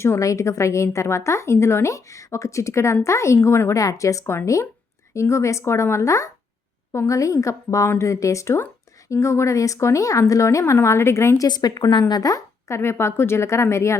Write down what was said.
లైట్గా ఫ్రై అయిన తర్వాత ఇందులోనే ఒక చిటికెడంతా ఇంగువను కూడా యాడ్ చేసుకోండి. ఇంగువ వేసుకోవడం వల్ల పొంగలి ఇంకా బాగుంటుంది టేస్టు. ఇంగువ కూడా వేసుకొని అందులోనే మనం ఆల్రెడీ గ్రైండ్ చేసి పెట్టుకున్నాం కదా కరివేపాకు, జీలకర్ర, మిరియాలు.